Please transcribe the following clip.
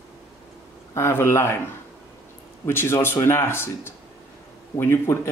I have a lime, which is also an acid. When you put